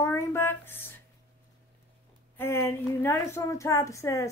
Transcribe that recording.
Coloring books. And you notice on the top it says